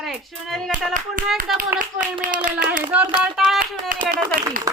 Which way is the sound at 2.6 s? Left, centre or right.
Centre.